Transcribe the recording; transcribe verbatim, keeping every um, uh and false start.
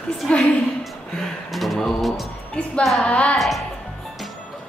Kiss bye. Gak mau. Kiss bye.